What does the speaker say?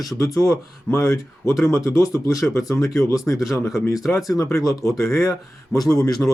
Що до цього мають отримати доступ лише представники обласних державних адміністрацій, наприклад, ОТГ, можливо, міжнародних.